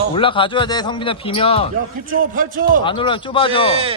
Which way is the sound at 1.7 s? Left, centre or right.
Right.